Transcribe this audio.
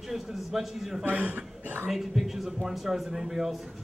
Because it's much easier to find naked pictures of porn stars than anybody else.